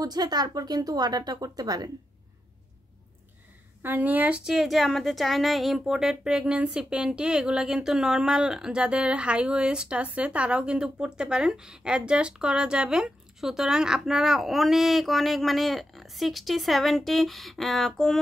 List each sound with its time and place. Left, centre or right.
0.0 s speech: right
3.8 s speech: right
4.5 s speech: centre